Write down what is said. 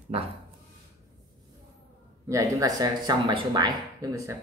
Rồi. Giờ chúng ta sẽ xong bài số 7, chúng ta sẽ.